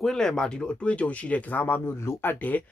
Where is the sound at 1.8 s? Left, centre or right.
Left.